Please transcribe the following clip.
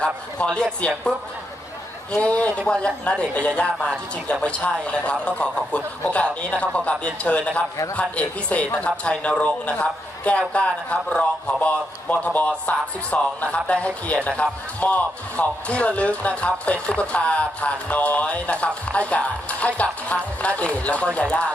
ครับพอเรียกเสียงปุ๊บ เอ๊ะนึกว่าณเดชน์กับยาย่ามาที่จริงยังไม่ใช่นะครับ ต้องขอขอบคุณโอกาสนี้นะครับขอกราบเรียนเชิญนะครับ พันเอกพิเศษนะครับชัยนรงค์นะครับ แก้วกล้านะครับ รองผบมทบ 32 นะครับ ได้ให้เกียรตินะครับ มอบของที่ระลึกนะครับ เป็นตุ๊กตาฐานน้อยนะครับ ให้กับทั้งณเดชน์แล้วก็ยาย่า